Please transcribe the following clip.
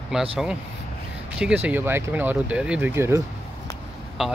छौँ। ठिकै छ, यो बाहेक पनि अरू धेरै भिडियोहरू।